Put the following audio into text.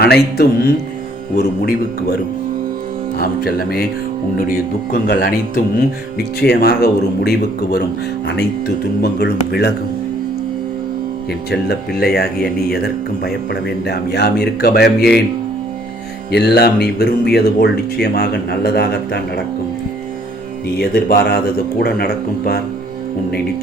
அனைத்தும் ஒரு முடிவுக்கு வரும். ஆம் செல்லமே, உன்னுடைய துக்கங்கள் அனைத்தும் நிச்சயமாக ஒரு முடிவுக்கு வரும். அனைத்து துன்பங்களும் விலகும். என் செல்ல பிள்ளையாகிய நீ எதற்கும் பயப்பட வேண்டாம். யாம் இருக்க பயம் ஏன்? எல்லாம் நீ விரும்பியது போல் நிச்சயமாக நல்லதாகத்தான் நடக்கும். நீ எதிர்பாராதது கூட நடக்கும் பார். உன்னை.